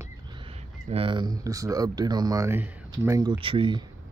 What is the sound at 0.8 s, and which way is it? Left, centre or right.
Speech, right.